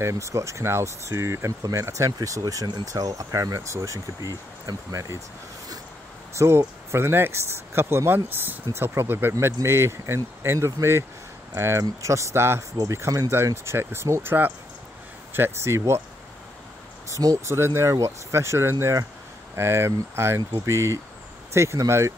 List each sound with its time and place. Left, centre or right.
0.0 s speech: right
6.3 s speech: right
9.3 s speech: right
13.7 s speech: right
15.3 s speech: right
17.1 s speech: right
17.6 s speech: right